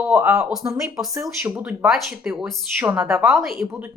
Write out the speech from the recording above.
Основний посил, що будуть бачити, ось що надавали, і будуть.